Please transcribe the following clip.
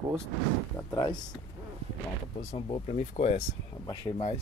Encosto para trás. Pronto, a posição boa para mim ficou essa. Abaixei mais.